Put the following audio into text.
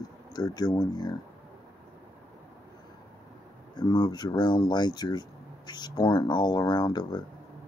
They're doing here. It moves around, lights are sporting all around of it.